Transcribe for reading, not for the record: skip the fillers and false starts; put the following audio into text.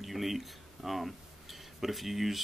unique. But if you use